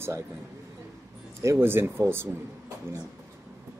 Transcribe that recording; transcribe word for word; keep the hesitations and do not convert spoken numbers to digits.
Cycling. It was in full swing, you know.